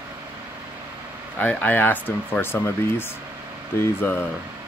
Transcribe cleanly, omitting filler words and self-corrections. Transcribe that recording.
I asked him for some of these.